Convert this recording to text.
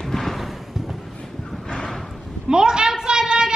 More outside leg,